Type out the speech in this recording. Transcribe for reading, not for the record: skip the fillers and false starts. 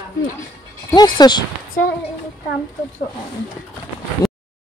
Nie. Nie chcesz? Chcę tamto, co on.